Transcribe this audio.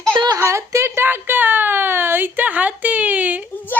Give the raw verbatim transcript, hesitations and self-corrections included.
তো হাতে টাকা, ওই তো হাতে।